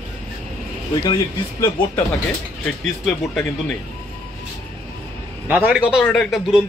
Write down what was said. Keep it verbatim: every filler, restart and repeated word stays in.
তো এখানে যে ডিসপ্লে বোর্ডটা থাকে, সেই ডিসপ্লে বোর্ডটা কিন্তু নেই। না থাকারই কথা, কারণ এটা একটা দুরন্ত।